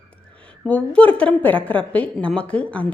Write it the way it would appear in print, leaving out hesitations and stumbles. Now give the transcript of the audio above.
ஒவ்வொருத்தரும் பிறக்கிறப்ப நமக்கு அந்த